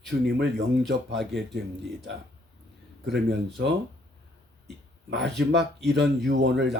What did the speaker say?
주님을 영접하게 됩니다. 그러면서 마지막 이런 유언을